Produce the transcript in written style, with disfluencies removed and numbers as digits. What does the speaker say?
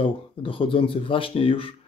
Dochodzący właśnie już.